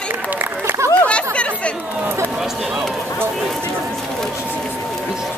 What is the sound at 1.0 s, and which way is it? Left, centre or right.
Chatter, centre.